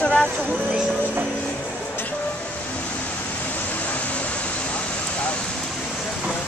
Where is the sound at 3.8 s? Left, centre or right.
Left.